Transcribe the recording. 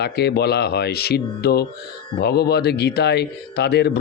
তাকে বলা হয় সিদ্ধ। ভগবদ্গীতায় তাদের।